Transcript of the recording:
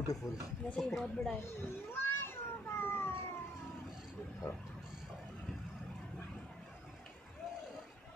Beautiful. वैसे ये बहुत बड़ा है।